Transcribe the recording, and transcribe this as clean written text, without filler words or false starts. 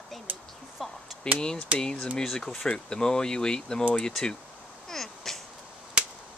They make you fart. Beans, beans, a musical fruit. The more you eat, the more you toot.